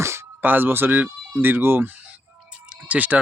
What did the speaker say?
5 বছরের দীর্ঘ চেষ্টার।